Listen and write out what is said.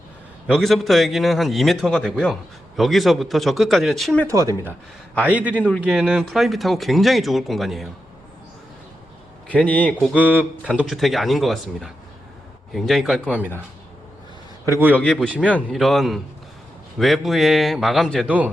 여기서부터 여기는 한 2m가 되고요. 여기서부터 저 끝까지는 7m가 됩니다. 아이들이 놀기에는 프라이빗하고 굉장히 좋을 공간이에요. 괜히 고급 단독주택이 아닌 것 같습니다. 굉장히 깔끔합니다. 그리고 여기에 보시면 이런 외부의 마감재도